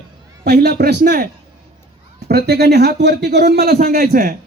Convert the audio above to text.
पहिला प्रश्न आहे, प्रत्येकाने हात वरती करून मला सांगायचं आहे.